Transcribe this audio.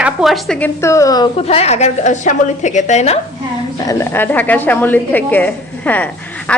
আপু আসছে কিন্তু কোথায়? শ্যামলী থেকে, তাই না? ঢাকা শ্যামলী থেকে। হ্যাঁ।